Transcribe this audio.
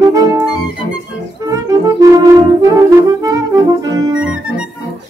(no speech)